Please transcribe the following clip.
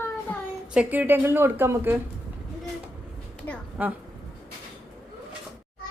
Security അങ്കിളിന് കൊടുക്കാം നമുക്ക്. ആ.